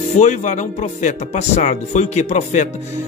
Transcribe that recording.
Foi varão profeta, passado. Foi o que? Profeta.